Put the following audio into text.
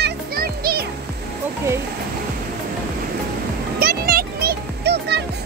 Sunday. Okay. Don't make me to come.